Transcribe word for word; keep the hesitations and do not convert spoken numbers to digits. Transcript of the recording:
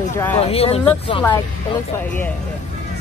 Dry. It looks like, it looks like, yeah, yeah.